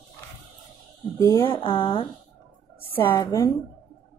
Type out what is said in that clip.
There are 7.